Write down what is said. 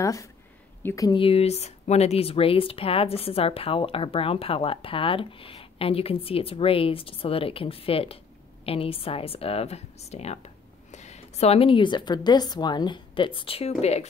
You can use one of these raised pads. This is our brown palette pad, and you can see it's raised so that it can fit any size of stamp. So I'm going to use it for this one that's too big.